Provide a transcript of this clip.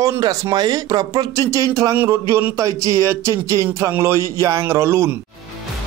នរស្មីប្រព្រឹត្តជញ្ជីងថ្លឹងរថយន្តទៅជាជញ្ជីងថ្លឹងលុយយ៉ាងរលូន។